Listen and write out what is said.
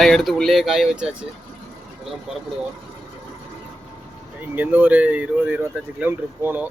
எடுத்து உள்ளே காய வச்சாச்சு. அதெல்லாம் புறப்படுவோம். இங்கேருந்து ஒரு 20-25 கிலோமீட்டர் போகணும்.